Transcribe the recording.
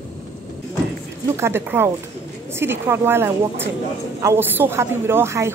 Look at the crowd. See the crowd while I walked in. I was so happy with all high.